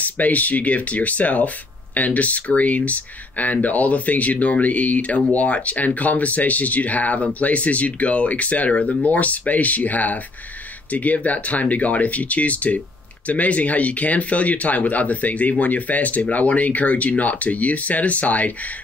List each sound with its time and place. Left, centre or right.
0.0 s speech: left